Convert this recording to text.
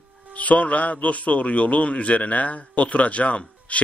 Sonra dosdoğru yolun üzerine oturacağım.